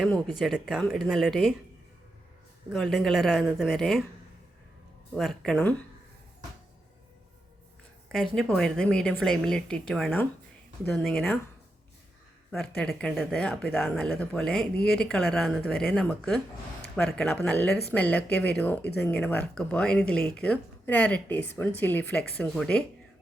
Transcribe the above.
മൂപ്പിച്ചെടുക്കാം. ഇത് നല്ലൊരു ഗോൾഡൻ കളറാകുന്നത് വരെ വറുക്കണം. കരിഞ്ഞു പോകരുത്. മീഡിയം ഫ്ലെയിമിലിട്ടിട്ട് വേണം ഇതൊന്നിങ്ങനെ വറുത്തെടുക്കേണ്ടത്. അപ്പോൾ ഇതാ നല്ലതുപോലെ ഈ ഒരു കളറാകുന്നത് വരെ നമുക്ക് വറുക്കണം. അപ്പോൾ നല്ലൊരു സ്മെല്ലൊക്കെ വരും ഇതിങ്ങനെ വറുക്കുമ്പോൾ. ഇനി ഇതിലേക്ക് ഒരു അര ടീസ്പൂൺ ചില്ലി ഫ്ലെക്സും കൂടി.